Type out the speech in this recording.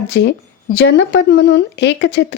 जे जनपद म्हणून एकछत्री.